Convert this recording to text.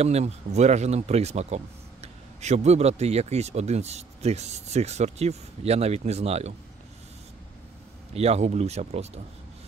Вираженим присмаком. Щоб вибрати якийсь один з цих сортів, я навіть не знаю. Я гублюся просто.